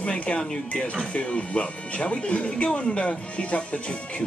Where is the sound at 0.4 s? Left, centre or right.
Centre.